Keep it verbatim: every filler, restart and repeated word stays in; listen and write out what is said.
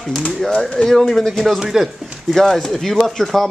I, I don't even think he knows what he did. You guys, if you left your comment.